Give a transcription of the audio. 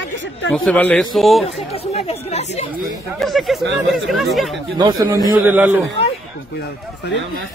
No se vale eso. Yo sé que es una desgracia. Yo sé que es una desgracia. No son los niños de Lalo. Con cuidado. ¿Está bien?